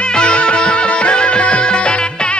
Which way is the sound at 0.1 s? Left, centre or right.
Left.